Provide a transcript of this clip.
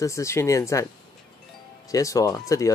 这是训练站，解锁，这里有。